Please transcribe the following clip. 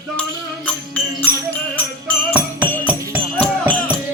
தானமிட்டு மகளே.